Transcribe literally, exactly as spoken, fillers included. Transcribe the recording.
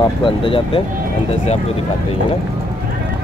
आपको अंदर जाते हैं, अंदर से आपको दिखाते हैं ना।